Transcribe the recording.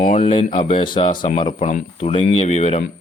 Online അപേക്ഷാ സമർപ്പണം തുടങ്ങിയ വിവരം.